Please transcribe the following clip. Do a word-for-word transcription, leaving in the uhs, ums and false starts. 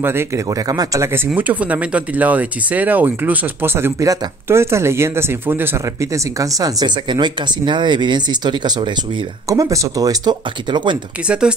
De Gregoria Camacho, a la que sin mucho fundamento han tildado de hechicera o incluso esposa de un pirata. Todas estas leyendas e infundios se repiten sin cansancio, pese a que no hay casi nada de evidencia histórica sobre su vida. ¿Cómo empezó todo esto? Aquí te lo cuento. Quizá todo